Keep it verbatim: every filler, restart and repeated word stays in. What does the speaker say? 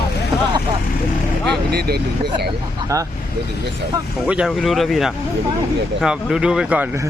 พี่วันนี้เดินถึงเวสายไหม ฮะ เดินถึงเวสาย ผมก็ยังไม่รู้เลยพี่นะ เดี๋ยวไม่รู้เนี่ย ครับดูดูไปก่อน